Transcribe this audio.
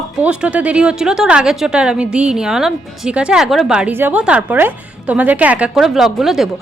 Post হতে দেরি হচ্ছিলো, তো রাগের চোটে আর আমি দিইনি। আমি বললাম ঠিক আছে, একবারে বাড়ি যাব, তারপরে তোমাদেরকে এক এক করে ব্লগগুলো দেবো।